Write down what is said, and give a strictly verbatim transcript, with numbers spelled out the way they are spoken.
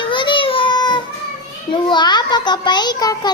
దివో నువ్వు ఆపక పైకక.